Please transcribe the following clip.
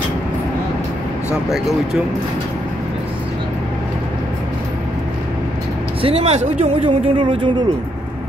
Sampai ke ujung. Sini Mas, ujung, ujung, ujung dulu, ujung dulu.